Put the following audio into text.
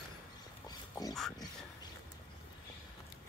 Кот кушает.